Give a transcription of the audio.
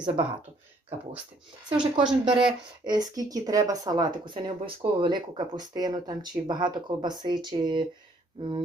Забагато капусти. Це вже кожен бере, скільки треба салатику. Це не обов'язково велику капустину, там, чи багато колбаси, чи.